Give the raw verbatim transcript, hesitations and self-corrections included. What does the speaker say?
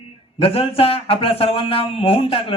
गझलचा आपल्या सर्वांना मोहून टाकलं.